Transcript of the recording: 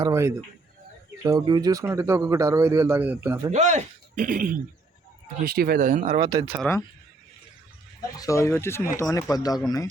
65. So ఇవి చూసుకున్నట్టయితే ఒక్కొక్కటి 65,000 దాకా చెప్తున్నా ఫ్రెండ్స్. 65,000, 65,000. సో ఇవి వచ్చేసి మొత్తం అన్ని 10 దాకా ఉన్నాయి.